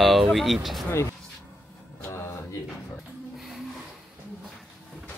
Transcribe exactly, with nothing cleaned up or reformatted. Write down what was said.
Uh, we eat. Uh, yeah.